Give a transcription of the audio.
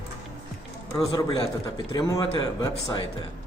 Розробляти та підтримувати веб-сайти.